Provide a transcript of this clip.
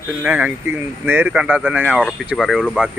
പിന്നെ എനിക്ക് നേര് കണ്ടാൽ തന്നെ ഞാൻ ഉറപ്പിച്ച് പറയുള്ളൂ. ബാക്കി.